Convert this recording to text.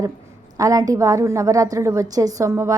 అలాంటి వారు నవరాత్రులు వచ్చే సోమవారం.